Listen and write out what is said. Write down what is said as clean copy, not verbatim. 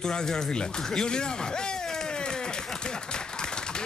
Του Ράδιο Αρβύλα. Η Ονειράμα.